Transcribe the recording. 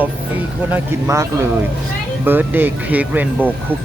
Coffee โคตรน่ากินมากเลย Birthday Cake Rainbow Cookie.